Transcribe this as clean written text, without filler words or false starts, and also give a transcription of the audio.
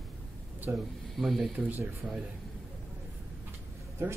So Monday, Thursday, or Friday. Thursday.